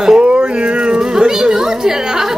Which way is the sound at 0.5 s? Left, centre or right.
Right.